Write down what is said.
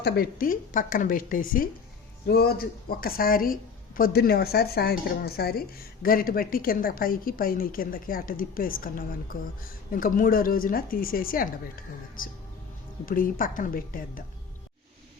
పెట్టి పక్కన పెట్టేసి రోజు ఒక్కసారి పొద్దున్నే ఒకసారి, సాయంత్రం ఒకసారి గరిటె బట్టి కింద పైకి పైన కిందకి అట్ట తిప్పేసుకున్నాం అనుకో, ఇంకా మూడో రోజున తీసేసి ఎండబెట్టుకోవచ్చు. ఇప్పుడు ఈ పక్కన పెట్టేద్దాం.